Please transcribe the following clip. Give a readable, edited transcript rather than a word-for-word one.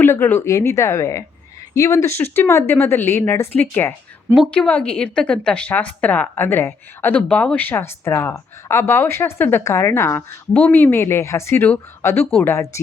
ಮೂಲಗಳು ಏನಿದ್ದಾವೆ, ಈ ಒಂದು ಸೃಷ್ಟಿ ಮಾಧ್ಯಮದಲ್ಲಿ ನಡೆಸಲಿಕ್ಕೆ ಮುಖ್ಯವಾಗಿ ಇರ್ತಕ್ಕಂಥ ಶಾಸ್ತ್ರ ಅಂದರೆ ಅದು ಭಾವಶಾಸ್ತ್ರ. ಆ ಭಾವಶಾಸ್ತ್ರದ ಕಾರಣ ಭೂಮಿ ಮೇಲೆ ಹಸಿರು, ಅದು ಕೂಡ.